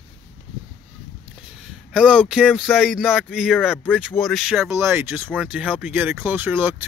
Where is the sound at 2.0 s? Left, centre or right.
Centre.